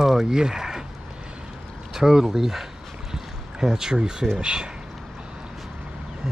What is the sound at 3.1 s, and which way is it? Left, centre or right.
Boat, centre.